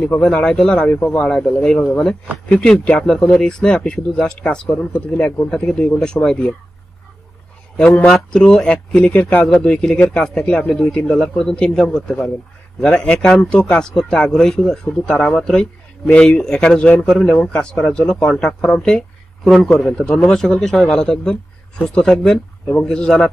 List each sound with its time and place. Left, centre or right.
0.2 s speech: centre
4.7 s speech: left
5.5 s speech: centre
8.0 s a man's voice: centre
19.8 s speech: centre